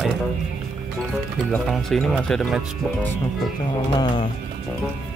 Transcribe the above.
Ya. Di belakang sini masih ada Matchbox lama.